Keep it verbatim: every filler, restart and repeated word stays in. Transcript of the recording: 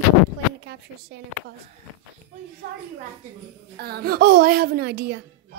Plan to capture Santa Claus. Well, he's already wrapped in. Um, Oh, I have an idea.